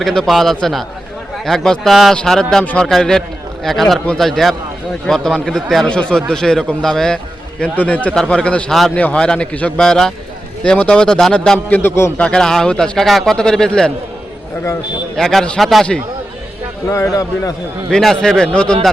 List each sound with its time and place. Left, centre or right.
0.0 s a man's voice: centre
7.6 s a man's voice: centre
8.1 s speech: centre
11.7 s a man's voice: left
12.1 s speech: centre
15.1 s a man's voice: centre
16.9 s a man's voice: left
17.9 s speech: centre